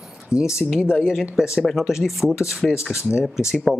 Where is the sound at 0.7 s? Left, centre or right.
Centre.